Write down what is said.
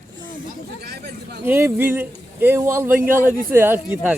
এই বিল, এই ওয়াল ভেঙ্গালে দিছে, আর কি থাকে।